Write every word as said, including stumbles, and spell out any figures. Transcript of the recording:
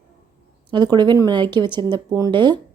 அது கூடவே நம்ம நறுக்கி வச்சுருந்த பூண்டு.